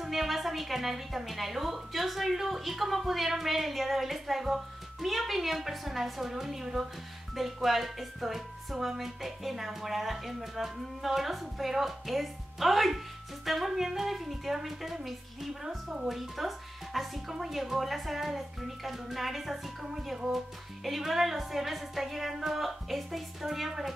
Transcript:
Un día más a mi canal Vitamina Lu. Yo soy Lu y como pudieron ver, el día de hoy les traigo mi opinión personal sobre un libro del cual estoy sumamente enamorada. En verdad no lo supero, ¡ay! Se está volviendo definitivamente de mis libros favoritos, así como llegó la saga de las Crónicas Lunares, así como llegó el libro de los héroes, está llegando esta historia para